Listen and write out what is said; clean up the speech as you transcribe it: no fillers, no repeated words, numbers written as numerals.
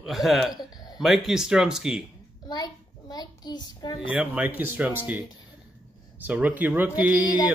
Mike Yastrzemski. Mike Yastrzemski. Yep, Mike Yastrzemski. So rookie, rookie.